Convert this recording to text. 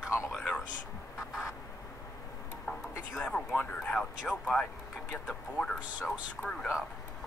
Kamala Harris. If you ever wondered how Joe Biden could get the border so screwed up,